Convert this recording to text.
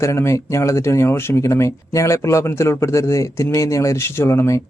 തരണമേ. ഞങ്ങളെ തെറ്റുകൾ ഞങ്ങളോട് ക്ഷമിക്കണമേ. ഞങ്ങളെ പ്രലോഭനത്തിൽ ഉൾപ്പെടുത്തരുതേ, തിന്മയിൽ ഞങ്ങളെ രക്ഷിച്ചുകൊള്ളണമേ.